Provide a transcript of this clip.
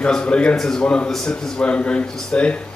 Because Bregenz is one of the cities where I'm going to stay.